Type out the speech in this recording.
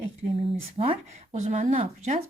Eklemimiz var. O zaman ne yapacağız?